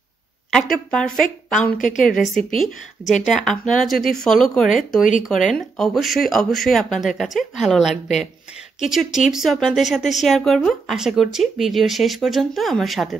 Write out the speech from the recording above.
একটা perfect pound কেকের recipe, যেটা আপনারা যদি ফলো করে তৈরি করেন অবশ্যই অবশ্যই আপনাদের কাছে ভালো লাগবে। কিছু টিপসও আপনাদের সাথে শেয়ার করব। আশা করছি ভিডিও শেষ পর্যন্ত আমার সাথে।